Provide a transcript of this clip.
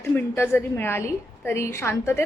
मिनटं जरी मिळाली तरी शांततेत.